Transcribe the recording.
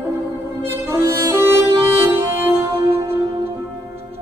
(no speech)